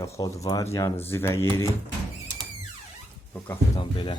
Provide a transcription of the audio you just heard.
Xod var, yəni zivə yeri. Bu qapıdan belə.